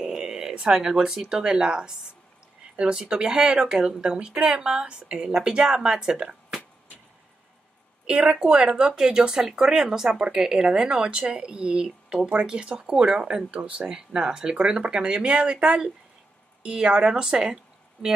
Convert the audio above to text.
¿Saben? El bolsito viajero, que es donde tengo mis cremas, la pijama, etcétera. Y recuerdo que yo salí corriendo, o sea, porque era de noche y todo por aquí está oscuro. Entonces, nada, salí corriendo porque me dio miedo y tal. Y ahora no sé, mi